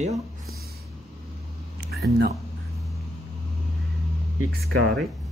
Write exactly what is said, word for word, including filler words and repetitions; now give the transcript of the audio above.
عندنا x carré.